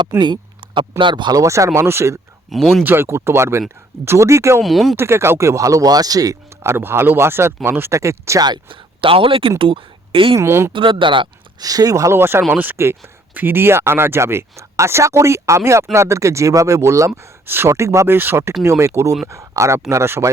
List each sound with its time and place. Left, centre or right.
0.2 s speech: right
1.3 s speech: right
2.5 s speech: centre
2.8 s speech: right
4.6 s speech: centre
4.9 s speech: right
6.6 s speech: right
8.4 s speech: right
9.6 s a sound: right
10.3 s speech: right
10.7 s speech: right
11.6 s speech: right
17.4 s speech: right